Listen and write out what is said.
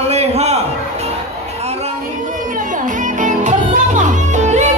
Leha. Arang 2019 bersama.